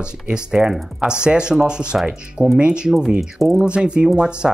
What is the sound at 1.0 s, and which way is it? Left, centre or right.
Speech, centre.